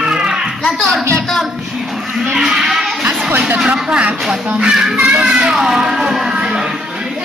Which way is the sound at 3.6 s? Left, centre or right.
Right.